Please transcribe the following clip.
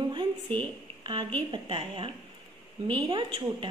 मोहन से आगे बताया, मेरा छोटा।